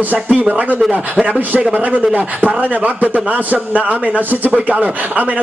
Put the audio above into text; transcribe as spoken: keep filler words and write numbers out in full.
ശക്തിയും ഇറങ്ങുന്നില്ല, ഒരു അഭിഷേകം ഇറങ്ങുന്നില്ല. പറഞ്ഞ വാഗ്ദത്തം നാശം ആമേ നശിച്ചു പോയി കാണും. ആമേൻ.